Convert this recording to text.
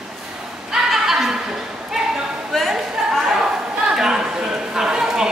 When I